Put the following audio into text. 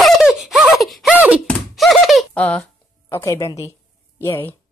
Hey, hey, hey, hey! Okay, Bendy. Yay.